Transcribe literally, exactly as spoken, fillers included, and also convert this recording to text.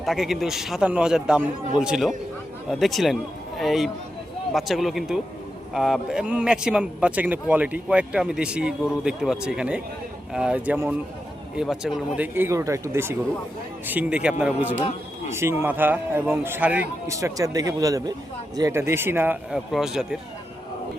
তাকে কিন্তু সাতান্ন হাজার দাম বলছিল। আহ, দেখছিলেন এই বাচ্চাগুলো কিন্তু ম্যাক্সিমাম বাচ্চা কিন্তু কোয়ালিটি। কয়েকটা আমি দেশি গরু দেখতে পাচ্ছি এখানে, আহ, যেমন এই বাচ্চাগুলোর মধ্যে এই গরুটা একটু দেশি গরু। শিং দেখে আপনারা বুঝবেন, শিং, মাথা এবং শারীরিক স্ট্রাকচার দেখে বোঝা যাবে যে এটা দেশি না ক্রস জাতের।